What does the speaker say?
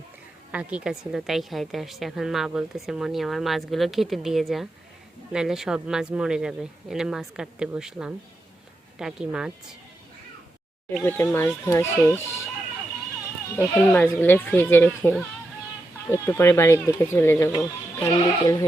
আকিকা ছিল তাই খাইতে আসছে। এখন মা বলতেছে, মনি আমার মাছগুলো কেটে দিয়ে যা, নাহলে সব মাছ মরে যাবে। এনে মাছ কাটতে বসলাম, টাকি মাছ। গোটে মাছ ধোয়া শেষ। এখন মাছগুলো ফ্রিজে রেখে একটু পরে বাড়ির দিকে চলে যাব, কারণ বিকেল হয়ে।